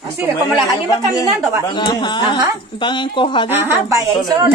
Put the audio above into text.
Así ve, como la salimos caminando, va. Ajá. Van encojaditos. Ajá, vaya, ahí solo.